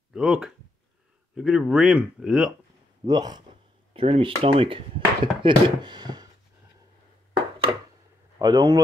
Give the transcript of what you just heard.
Look. Look at the rim. Ugh. Ugh. Turning my stomach. I don't